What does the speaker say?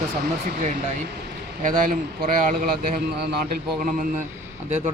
സന്ദർശിക്കുകയുണ്ടായി. ഏതായാലും കുറേ ആളുകൾ അദ്ദേഹം നാട്ടിൽ പോകണമെന്ന് അദ്ദേഹത്തോട്.